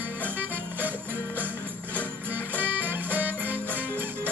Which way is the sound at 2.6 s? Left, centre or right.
Right.